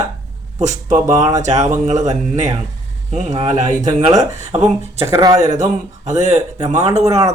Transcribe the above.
പുഷ്പബാണചാപങ്ങൾ തന്നെയാണ്. നാലായുധങ്ങൾ. അപ്പം ചക്രരാജരഥം അത് ബ്രഹ്മാണ്ഡ പുരാണ.